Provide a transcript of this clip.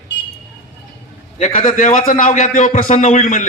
एखाद्या देवाचं नाव घ्या, देव प्रसन्न होईल म्हणले.